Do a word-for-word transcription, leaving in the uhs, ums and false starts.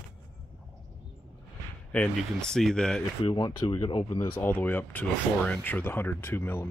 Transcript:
And you can see that if we want to, we could open this all the way up to a four inch or the hundred two millimeter.